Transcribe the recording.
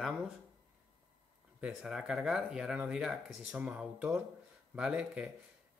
Damos, empezará a cargar y ahora nos dirá que si somos autor, ¿vale? Que